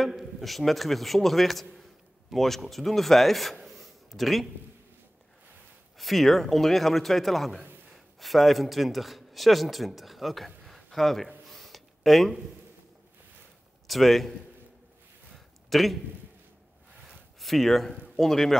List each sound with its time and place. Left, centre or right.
0.0 s a man's voice: centre
5.9 s a man's voice: centre
11.4 s a sound: centre
13.8 s a man's voice: centre
15.3 s a sound: centre
17.4 s a man's voice: centre